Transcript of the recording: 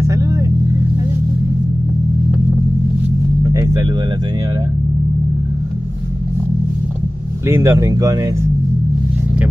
Salude. Ahí saluda la señora. Lindos rincones. Que